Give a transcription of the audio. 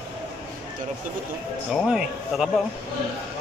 Sarap to buto. Oo nga eh. Tataba oh.